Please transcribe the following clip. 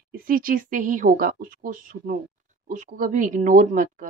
इसी चीज़ से ही होगा। उसको सुनो, उसको कभी इग्नोर मत करो।